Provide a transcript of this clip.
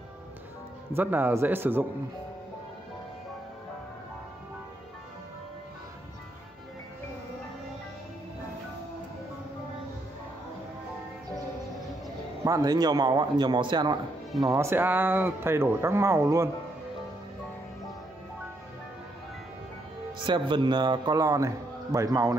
Rất là dễ sử dụng. Bạn thấy nhiều màu ạ, nhiều màu sen không ạ? Nó sẽ thay đổi các màu luôn. Seven color này, 7 màu này.